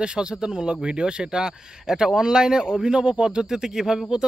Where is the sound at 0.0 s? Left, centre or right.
Right.